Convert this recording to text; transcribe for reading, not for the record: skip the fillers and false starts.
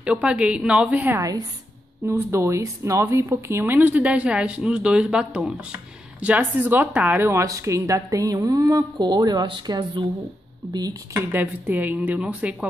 Eu paguei R$ 9 nos dois, 9 e pouquinho, menos de R$ 10 nos dois batons. Já se esgotaram, eu acho que ainda tem uma cor, eu acho que é azul Bic, que deve ter ainda, eu não sei qual.